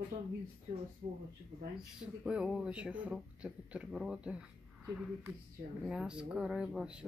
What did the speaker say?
Потім він з цього свого чемоданчика. Супи, овочі, фрукти, бутерброди, Чи від якісь м'яско, риба, все.